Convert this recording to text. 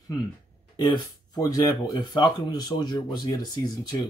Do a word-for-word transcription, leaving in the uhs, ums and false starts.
Hmm. If, for example, if Falcon Winter Soldier was to get a season two,